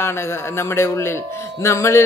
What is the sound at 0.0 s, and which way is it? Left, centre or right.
Speech, left.